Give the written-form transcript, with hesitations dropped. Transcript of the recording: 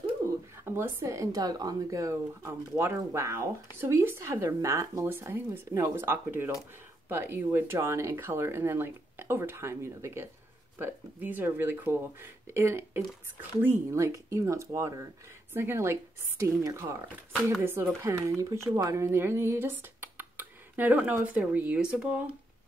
Ooh, a Melissa and Doug on the go water wow. So we used to have their matte Melissa, I think it was, no, it was Aquadoodle, but you would draw on it and color, and then like over time, you know, they get, but these are really cool. And it's clean, like even though it's water, it's not gonna like stain your car. So you have this little pen and you put your water in there and then you just, now I don't know if they're reusable.